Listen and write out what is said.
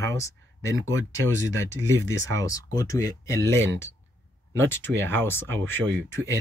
House, then God tells you that leave this house, go to a land, not to a house, I will show you, to a